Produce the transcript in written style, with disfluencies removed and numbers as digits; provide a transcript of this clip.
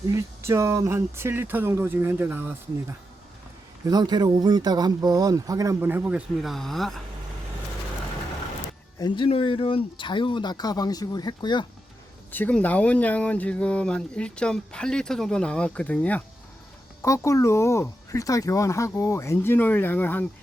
1.7리터 정도 지금 현재 나왔습니다. 이 상태로 5분 있다가 한번 확인 한번 해보겠습니다. 엔진오일은 자유 낙하 방식으로 했고요. 지금 나온 양은 지금 한 1.8리터 정도 나왔거든요. 거꾸로 필터 교환하고 엔진오일 양을 한